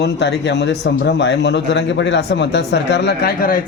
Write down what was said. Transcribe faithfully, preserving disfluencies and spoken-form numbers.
दोन तारीख यामध्ये संभ्रम आहे. मनोज जरांगे पाटील असं म्हणतात, सरकारला काय करायचं?